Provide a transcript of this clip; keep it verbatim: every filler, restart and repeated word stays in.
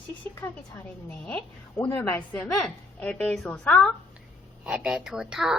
씩씩하게 잘했네. 오늘 말씀은 에베소서 에베소서.